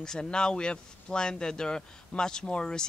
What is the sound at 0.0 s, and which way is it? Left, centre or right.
Speech, centre.